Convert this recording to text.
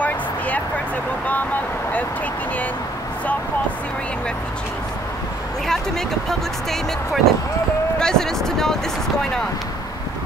The efforts of Obama of taking in so-called Syrian refugees. We have to make a public statement for the residents to know this is going on.